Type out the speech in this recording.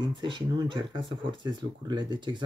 Și nu încerca să forțezi lucrurile. Deci exact.